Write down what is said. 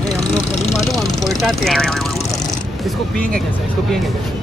नहीं, हम लोग को नहीं मालूम, हम कोयटा से आए हैं। इसको पियेंगे कैसे? इसको पियेंगे कैसे?